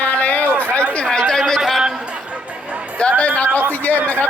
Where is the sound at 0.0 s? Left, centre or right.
Left.